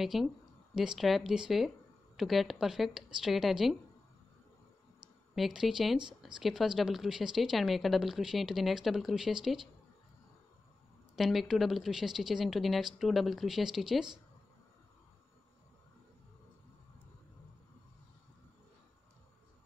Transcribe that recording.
Making this strap this way to get perfect straight edging. Make 3 chains, skip first double crochet stitch and make a double crochet into the next double crochet stitch. Then make 2 double crochet stitches into the next 2 double crochet stitches.